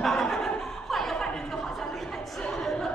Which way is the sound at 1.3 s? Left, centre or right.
Centre.